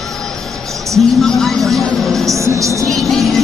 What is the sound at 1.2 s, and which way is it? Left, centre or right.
Speech, centre.